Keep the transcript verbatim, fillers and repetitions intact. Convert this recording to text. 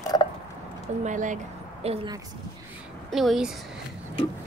With my leg. It was an accident. Anyways.